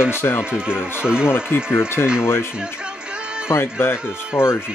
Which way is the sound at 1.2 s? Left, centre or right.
Left.